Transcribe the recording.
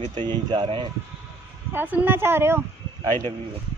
भी तो यही चाह रहे हैं। क्या सुनना चाह रहे हो? I love you.